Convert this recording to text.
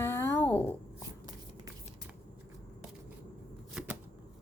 า